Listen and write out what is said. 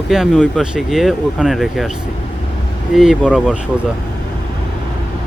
ওকে আমি ওই পাশে গিয়ে ওখানে রেখে আসছি, এই বরাবর সোজা।